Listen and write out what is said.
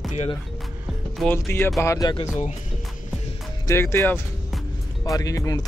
इधर बोलती है बाहर जाके सो। देखते हैं अब पार्किंग ढूंढते।